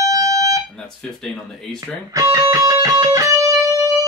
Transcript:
And that's 15 on the E string.